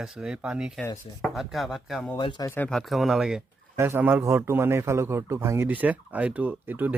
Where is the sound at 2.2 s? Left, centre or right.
Left.